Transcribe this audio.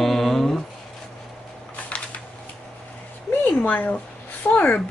Meanwhile, far